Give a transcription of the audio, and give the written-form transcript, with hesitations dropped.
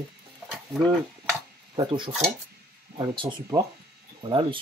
Le plateau chauffant avec son support. Voilà, le